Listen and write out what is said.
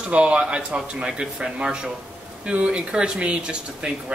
First of all, I talked to my good friend Marshall, who encouraged me just to think.